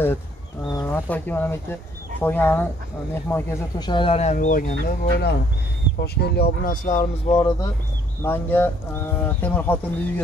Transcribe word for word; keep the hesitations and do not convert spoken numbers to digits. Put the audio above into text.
Hattoki mana bu yerga qolgani mehmon kelsa to'shaklari ham yo'q ekanda bu oilani. Toshkentlik obunachilarimiz bor edi. Menga temir xotinni uyiga.